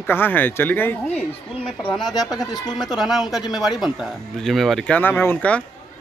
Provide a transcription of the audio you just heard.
कहाँ है, चली गई? होंगे स्कूल में, प्रधानाध्यापक है तो स्कूल में तो रहना उनका जिम्मेवारी बनता है। जिम्मेवारी। क्या नाम है उनका?